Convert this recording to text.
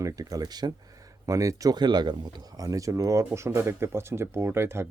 একটি কালেকশন, মানে চোখে লাগার মতো। আর নিচে লোয়ার পোর্শনটা দেখতে পাচ্ছেন যে পুরোটাই থাকবে।